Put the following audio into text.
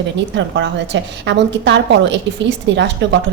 নির্ধারণ করা হয়েছে। এমনকি তারপরও একটি ফিলিস্তিনি রাষ্ট্র গঠন।